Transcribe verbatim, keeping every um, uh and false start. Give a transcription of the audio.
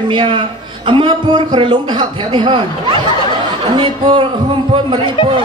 Mia ama por khor long ka hak the de ha ani por hom por mari por.